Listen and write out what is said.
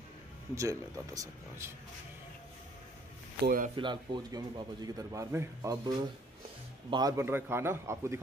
जय मैं दाता सरकार। तो यार फिलहाल पहुंच गया हूँ मैं बाबा जी के दरबार में। अब बाहर बन रहा है खाना, आपको दिखा।